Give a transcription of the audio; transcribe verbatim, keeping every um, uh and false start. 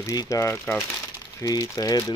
सभी का काफ़ी तहे दिल।